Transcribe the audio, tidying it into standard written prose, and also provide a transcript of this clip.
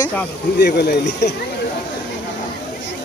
देखो ले लिया।